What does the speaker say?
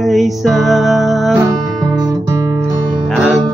Isa.